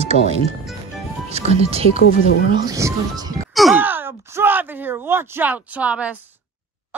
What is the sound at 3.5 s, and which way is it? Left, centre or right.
Speech, centre.